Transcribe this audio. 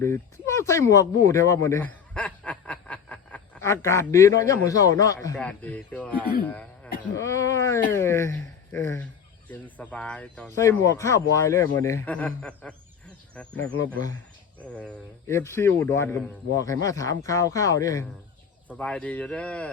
ดีว่าใส่หมวกบู้แท้ว่ามื้อนี้ อากาศดีเนาะยามมื้อเช้าเนาะ อากาศดีคือว่าแหล้ว เอ้ยเออ กินสบายตอน ใส่หมวกข้าวบอยเลยมื้อนี้ นักรบ เออ FC อุดรก็บอกให้มาถามข่าวข้าวดิ สบายดีอยู่เด้อ